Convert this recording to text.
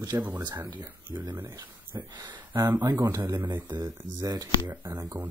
Whichever one is handier, you eliminate. Okay. I'm going to eliminate the Z here, and I'm going